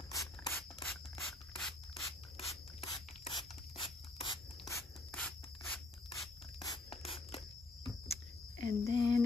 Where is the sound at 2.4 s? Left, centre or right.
Centre.